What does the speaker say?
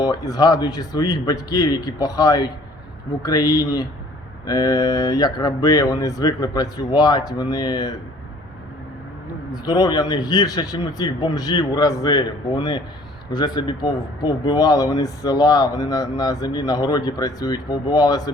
І згадуючи своїх батьків, які пахають в Україні як раби, вони звикли працювати, вони, ну, здоров'я в них гірше, ніж у цих бомжів у рази, бо вони вже собі повбивали, вони з села, вони на землі, на городі працюють, повбивали собі.